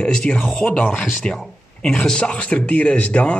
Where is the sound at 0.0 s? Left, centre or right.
Centre.